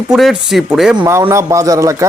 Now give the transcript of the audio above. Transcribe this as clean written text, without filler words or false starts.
শ্রীপুরে মাওনা বাজার এলাকায়।